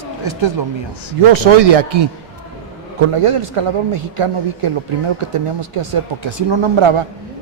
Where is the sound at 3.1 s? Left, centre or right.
Right.